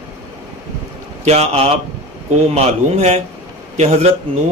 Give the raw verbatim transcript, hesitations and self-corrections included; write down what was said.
क्या आपको मालूम है कि हज़रत नूह।